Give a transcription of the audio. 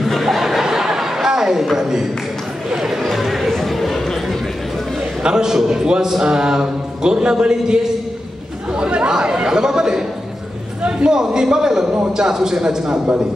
Ай, болит. Хорошо. У вас горло болит есть? А, голова болит? Но не болела, но сейчас уже начинает болеть.